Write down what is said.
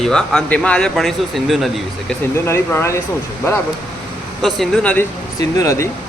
અને તેમાં આજે ભણીશું સિંધુ નદી વિશે કે સિંધુ નદી પ્રણાલી શું છે, બરાબર? તો સિંધુ નદી.